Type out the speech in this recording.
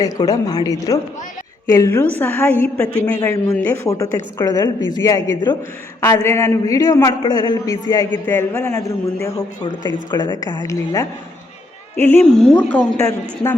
ಕೂಡ ಮಾಡಿದರು. ಎಲ್ಲರೂ ಸಹ ಈ ಪ್ರತಿಮೆಗಳ ಮುಂದೆ ಫೋಟೋ ತೆಗೆಸ್ಕೊಳ್ಳೋದ್ರಲ್ಲಿ ಬ್ಯುಸಿ ಆಗಿದ್ದರು. ಆದರೆ ನಾನು ವೀಡಿಯೋ ಮಾಡ್ಕೊಳ್ಳೋದ್ರಲ್ಲಿ ಬ್ಯುಸಿ ಆಗಿದ್ದೆ ಅಲ್ವಾ, ನಾನು ಅದ್ರ ಮುಂದೆ ಹೋಗಿ ಫೋಟೋ ತೆಗೆಸ್ಕೊಳ್ಳೋದಕ್ಕಾಗಲಿಲ್ಲ. ಇಲ್ಲಿ ಮೂರು ಕೌಂಟರ್ಸ್ನ.